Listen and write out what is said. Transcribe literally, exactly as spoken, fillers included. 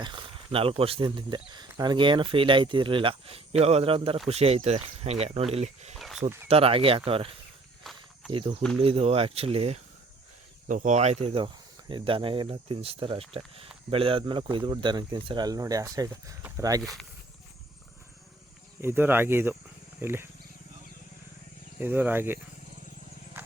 ನಾಲ್ಕು ವರ್ಷದಿಂದ ಹಿಂದೆ ನನಗೇನು ಫೀಲ್ ಆಯ್ತಿರಲಿಲ್ಲ. ಇವಾಗ ಹೋದ್ರೆ ಒಂಥರ ಖುಷಿ ಆಯ್ತದೆ ಹಾಗೆ. ನೋಡಿ, ಇಲ್ಲಿ ಸುತ್ತ ರಾಗಿ ಹಾಕವ್ರೆ. ಇದು ಹುಲ್ಲು, ಇದು ಆ್ಯಕ್ಚುಲಿ ಇದು ಹೋಯ್ತು. ಇದು ಇದು ದನ ಏನೋ ತಿನ್ನಿಸ್ತಾರೆ ಅಷ್ಟೇ. ಬೆಳೆದಾದ್ಮೇಲೆ ಕುಯ್ದುಬಿಟ್ಟು ದನಕ್ಕೆ ತಿನ್ನಿಸ್ತಾರೆ. ಅಲ್ಲಿ ನೋಡಿ, ಆ ಸೈಡ್ ರಾಗಿ, ಇದು ರಾಗಿ, ಇದು ಇಲ್ಲಿ ಇದು ರಾಗಿ.